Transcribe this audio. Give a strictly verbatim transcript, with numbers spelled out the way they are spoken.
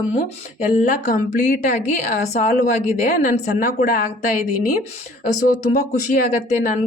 ಎಲ್ಲ ಕಂಪ್ಲೀಟಾಗಿ ಸಾಲ್ವ್ ಆಗಿದೆ. ನಾನು ಸಣ್ಣ ಕೂಡ ಆಗ್ತಾ ಇದ್ದೀನಿ. ಸೊ ತುಂಬ ಖುಷಿ ಆಗತ್ತೆ. ನನಗೆ.